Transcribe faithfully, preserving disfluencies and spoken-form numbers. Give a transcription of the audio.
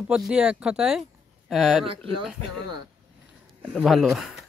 উপর দিয়ে এক কথায় ভালো।